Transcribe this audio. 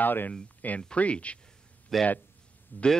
Out and preach that this.